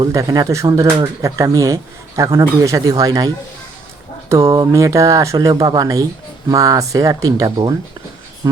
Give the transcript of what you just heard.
দেখেন এত সুন্দর একটা মেয়ে, এখনও বিয়ে শাদী হয় নাই। তো মেয়েটা আসলে বাবা নেই, মা আছে আর তিনটা বোন।